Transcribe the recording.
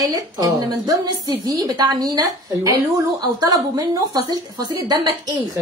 قالت ان من ضمن ال CV بتاع مينا قالوا له أو طلبوا منه فصيلة دمك إيه.